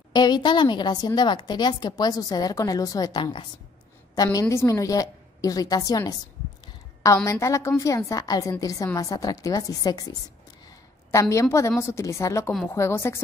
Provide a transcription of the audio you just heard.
Evita la migración de bacterias que puede suceder con el uso de tangas. También disminuye irritaciones. Aumenta la confianza al sentirse más atractivas y sexys. También podemos utilizarlo como juego sexual.